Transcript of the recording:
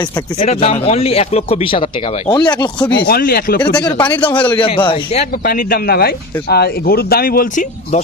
থাকতেছে? এটার দাম অনলি 1,20,000 টাকা ভাই। অনলি 1,20,000? অনলি 1 লক্ষ। এটা দেখেন, পানির দাম হয়ে গেল রিয়াদ ভাই। এক পানির দাম না ভাই, আর গরুর দামই বলছি।